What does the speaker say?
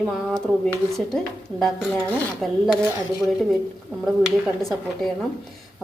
മാത്രം ഉപയോഗിച്ചിട്ട് ഉണ്ടാക്കുന്നതാണ്. അപ്പോൾ എല്ലാവരും അടിപൊളിയായിട്ട് നമ്മുടെ വീഡിയോ കണ്ട് സപ്പോർട്ട് ചെയ്യണം.